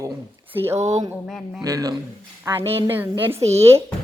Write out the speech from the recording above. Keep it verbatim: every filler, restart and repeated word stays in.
องค์ สี่องค์โอ้แม่นแม่น เณรหนึ่ง อ่าเณรหนึ่งเณรสี